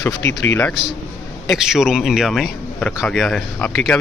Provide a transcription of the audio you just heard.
53 lakhs ex showroom India में रखा गया है। आपके क्या?